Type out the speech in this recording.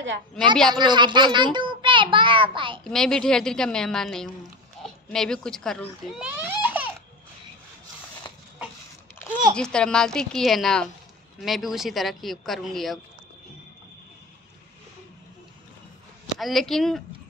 मैं भी आप लोगों को बोल दूं कि मैं भी ढेर दिन का मेहमान नहीं हूँ, मैं भी कुछ करूँगी। जिस तरह मालती की है ना, मैं भी उसी तरह की करूँगी अब। लेकिन।